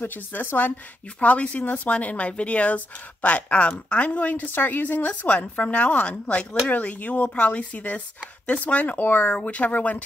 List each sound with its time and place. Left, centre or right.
0.0 s speech: left
1.2 s speech: left